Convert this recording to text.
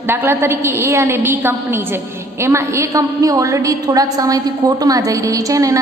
દાખલા તરીકે એ અને બી કંપની છે, એમાં એ કંપની ઓલરેડી થોડાક સમયથી ખોટમાં જઈ રહી છે અને એના